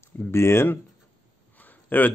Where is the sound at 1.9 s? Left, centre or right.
Left.